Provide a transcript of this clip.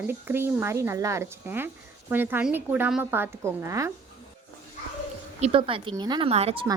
Cream மாதிரி நல்லா அரைச்சிட்டேன். கொஞ்சம் தண்ணி கூடாமல் பார்த்துக்கோங்க. இப்போ பார்த்திங்கன்னா நம்ம அரைச்சி.